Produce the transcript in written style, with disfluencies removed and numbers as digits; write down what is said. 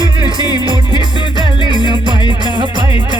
तुझी मोठी तू झाली न पायता पायता.